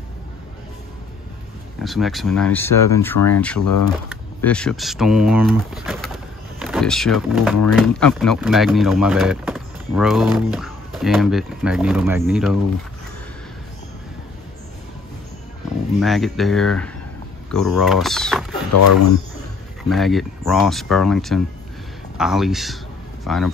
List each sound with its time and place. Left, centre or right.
1.8 s speech: centre
3.6 s speech: left
4.1 s speech: centre
16.0 s speech: centre
18.7 s speech: left
19.9 s speech: centre